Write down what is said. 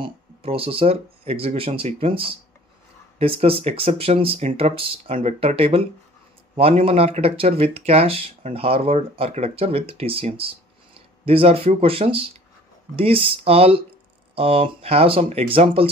Processor execution sequence. Discuss exceptions, interrupts and vector table. Von Neumann architecture with cache and Harvard architecture with TCNs. These are few questions. These all have some examples.